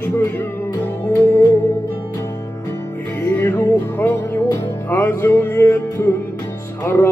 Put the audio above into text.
주고 위로하며 다정했던 사람.